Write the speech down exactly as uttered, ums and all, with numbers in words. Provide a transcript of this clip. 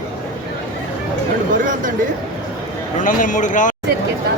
బరువు ఎంత అండి? రెండు వందల మూడు గ్రాములు.